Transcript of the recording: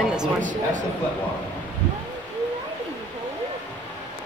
This one. Please ask the flat.